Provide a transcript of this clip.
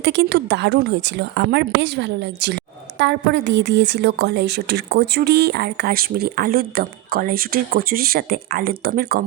কিন্তু দারুণ হয়েছিল, আমার বেশ ভালো লাগছিল। তারপরে দিয়ে দিয়েছিল কলাইশুটির কচুরি আর কাশ্মীরি আলুর দম। কলাইশুটির কচুরির সাথে আলুর দমের।